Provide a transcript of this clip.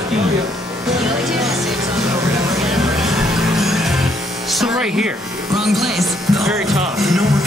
So right here. Wrong place. Very top.